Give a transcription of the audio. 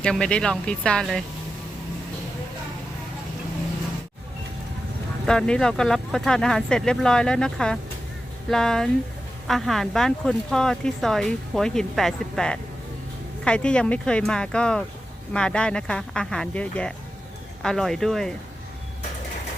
ยังไม่ได้ลองพิซซ่าเลย ตอนนี้เราก็รับประทานอาหารเสร็จเรียบร้อยแล้วนะคะ ร้านอาหารบ้านคุณพ่อที่ซอยหัวหิน 88 ใครที่ยังไม่เคยมาก็มาได้นะคะ อาหารเยอะแยะ อร่อยด้วย